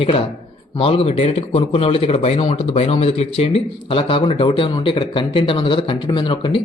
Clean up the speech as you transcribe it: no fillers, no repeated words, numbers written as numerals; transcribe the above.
ఇక్కడ మామూలుగా మీరు డైరెక్ట్గా కొనుక్కున్న వాళ్ళైతే ఇక్కడ బైనో ఉంటుంది, బైనో మీద క్లిక్ చేయండి. అలా కాకుండా డౌట్ ఏమైనా ఉంటే ఇక్కడ కంటెంట్ అని ఉంది కదా, కంటెంట్ మీద నొక్కండి.